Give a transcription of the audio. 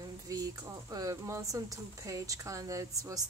Week month on 2-page calendar. It was